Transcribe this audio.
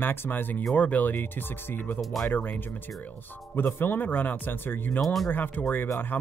Maximizing your ability to succeed with a wider range of materials. With a filament runout sensor, you no longer have to worry about how